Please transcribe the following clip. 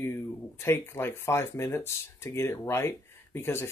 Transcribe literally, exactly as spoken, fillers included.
You take like five minutes to get it right, because if